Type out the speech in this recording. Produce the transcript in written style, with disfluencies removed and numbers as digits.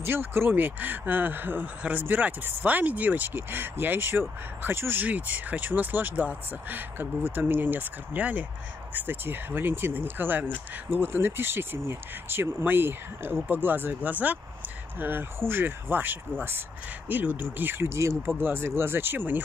Дел, кроме разбирательств с вами, девочки, я еще хочу жить, хочу наслаждаться. Как бы вы там меня не оскорбляли. Кстати, Валентина Николаевна, ну вот напишите мне, чем мои лупоглазые глаза хуже ваших глаз. Или у других людей лупоглазые глаза, чем они